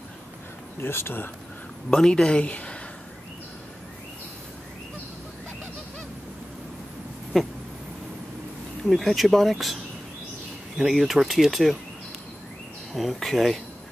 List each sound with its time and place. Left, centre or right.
0.7 s speech: left
1.9 s speech: centre
8.8 s speech: centre
10.8 s speech: centre
12.9 s speech: centre